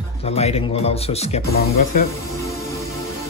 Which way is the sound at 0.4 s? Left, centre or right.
Centre.